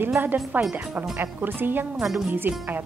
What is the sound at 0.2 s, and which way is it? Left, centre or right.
Speech, right.